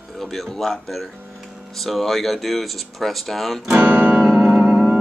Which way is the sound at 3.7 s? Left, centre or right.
Right.